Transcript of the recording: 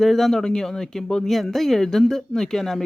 എഴുതാൻ തുടങ്ങിയോ എന്ന് ചോദിക്കുമ്പോൾ നീ എന്താ എഴുതുന്നത് എന്ന് ചോദിക്കും അനാമിക.